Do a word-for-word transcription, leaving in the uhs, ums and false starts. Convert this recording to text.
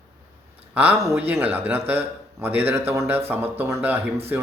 ആ മൂല്യങ്ങൾ, അതിനകത്ത് മതേതരത്വമുണ്ട്, സമത്വമുണ്ട്, അഹിംസയുണ്ട്.